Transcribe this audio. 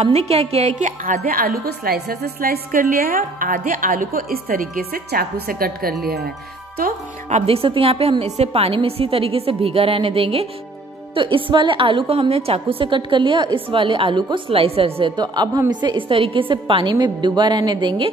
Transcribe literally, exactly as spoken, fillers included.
हमने क्या किया है कि आधे आलू को स्लाइसर से स्लाइस कर लिया है और आधे आलू को इस तरीके से चाकू से कट कर लिया है। तो आप देख सकते हैं यहाँ पे हम इसे पानी में इसी तरीके से भीगा रहने देंगे। तो इस वाले आलू को हमने चाकू से कट कर लिया, इस वाले आलू को स्लाइसर से। तो अब हम इसे इस तरीके से पानी में डूबा रहने देंगे।